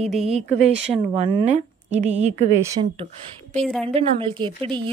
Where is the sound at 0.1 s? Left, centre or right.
Centre.